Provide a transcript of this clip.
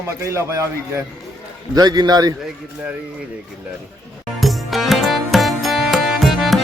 કૈલાભાઈ આવી ગયા. જય ગિરનારી. જય ગિરનારી, જય ગિરનારી.